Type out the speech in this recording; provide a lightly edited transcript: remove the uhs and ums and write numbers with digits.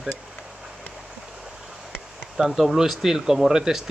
Tanto Blue Steel como Red Steel.